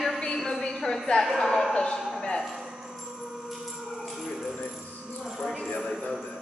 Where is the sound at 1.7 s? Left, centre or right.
Left.